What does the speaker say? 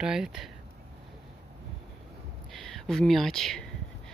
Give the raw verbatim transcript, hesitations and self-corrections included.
Играет в мяч.